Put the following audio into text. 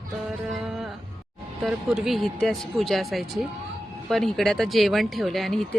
तर पूर्वी इथे अशी पूजा असायची, पण इकडे आता जेवण ठेवले आणि इथे.